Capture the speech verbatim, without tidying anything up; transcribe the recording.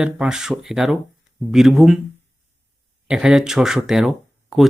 পাঁচশো এগারো, বীরভূম এক হাজার ছশো তেরো। কোচ।